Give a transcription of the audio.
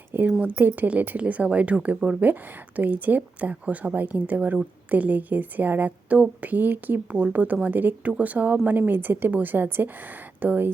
এর মধ্যেই ঠেলে ঠেলে সবাই ঢুকে পড়বে। তো এই যে দেখো সবাই কিন্তু এবার উঠতে লেগেছে, আর এত ভিড় কি বলবো তোমাদের, একটুকু সব মানে মেঝেতে বসে আছে। তো এই।